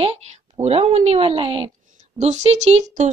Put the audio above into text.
पूरा होने वाला है। दूसरी चीज।